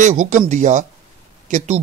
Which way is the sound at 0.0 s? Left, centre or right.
Right.